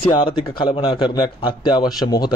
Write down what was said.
ආර්ථික කළමනාකරණයක් අත්‍යවශ්‍ය මොහොතක.